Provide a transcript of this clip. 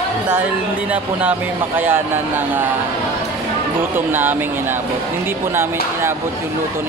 Dahil hindi na po namin makayanan ng gutom na aming inabot. Hindi po namin inabot yung luto ni